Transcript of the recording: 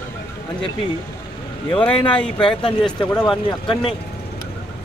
అని చెప్పి ఎవరైనా ఈ ప్రయత్నం చేస్తే కూడా వారిని అక్కడనే.